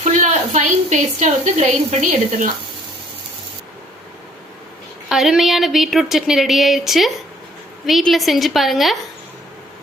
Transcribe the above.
ஃபுல்லாக ஃபைன் பேஸ்ட்டாக வந்து கிரைண்ட் பண்ணி எடுத்துடலாம். அருமையான பீட்ரூட் சட்னி ரெடி ஆயிடுச்சு. வீட்டில் செஞ்சு பாருங்கள்.